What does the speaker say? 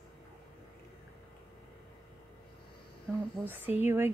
We'll see you again.